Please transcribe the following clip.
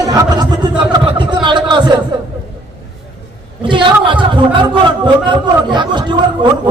ह्या परिस्थितीत जर का प्रत्येक जण अडकला असेल, म्हणजे याला वाचा फोडणार कोण, बोलणार कोण, या गोष्टीवर कोण?